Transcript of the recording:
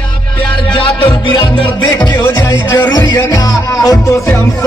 प्यार जात और बिरादर देख के हो जाई जरूरी है का, और तो से हम।